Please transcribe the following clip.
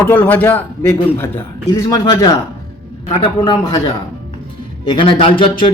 পটল ভাজা, বেগুন ভাজা, ইলিশ মাছ ভাজা, কাটা পোনা ভাজা, এখানে ডাল চচ্চড়ি।